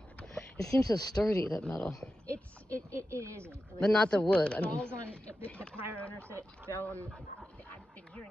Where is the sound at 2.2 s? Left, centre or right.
Left.